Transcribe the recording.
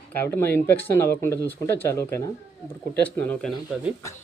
కాబట్టి మన ఇన్ఫెక్షన్ అవ్వకుండా చూసుకుంటే చాలు, ఓకేనా. ఇప్పుడు కుట్టేస్తున్నాను, ఓకేనా. ఇప్పుడు అది.